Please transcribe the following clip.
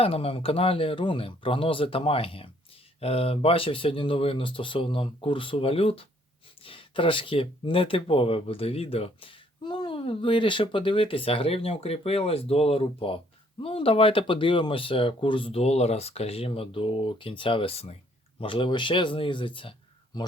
На моєму каналі Руни, прогнози та магія. Бачив сьогодні новину стосовно курсу валют. Трошки нетипове буде відео. Ну, вирішив подивитися, гривня укріпилась, долар упав. Ну, давайте подивимося курс долара, скажімо, до кінця весни. Можливо, ще знизиться.